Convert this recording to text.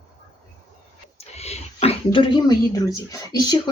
Ой, дорогі мої друзі, і ще